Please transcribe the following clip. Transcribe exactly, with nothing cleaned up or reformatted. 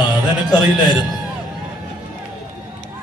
അതെനിക്കറിയില്ലായിരുന്നു.